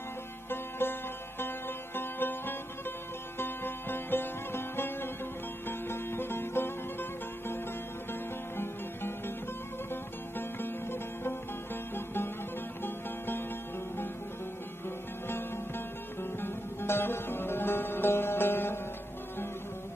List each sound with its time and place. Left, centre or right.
0.5 s music: left
2.0 s music: left
3.3 s sitar: left
5.7 s music: left
10.3 s music: left
15.2 s music: left